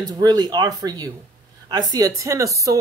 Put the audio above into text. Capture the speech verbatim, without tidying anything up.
Really are for you. I see a Ten of Swords.